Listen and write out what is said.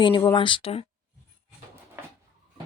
নেব মাছটা।